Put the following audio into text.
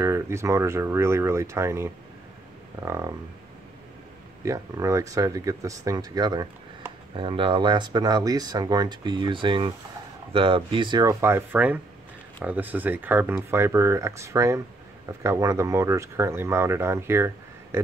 These motors are really, really tiny. Yeah, I'm really excited to get this thing together. And last but not least, I'm going to be using the B05 frame. This is a carbon fiber Xframe. I've got one of the motors currently mounted on here.